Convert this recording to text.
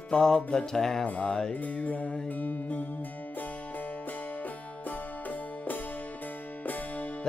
Of the town I range.